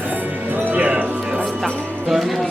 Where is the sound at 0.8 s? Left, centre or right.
Right.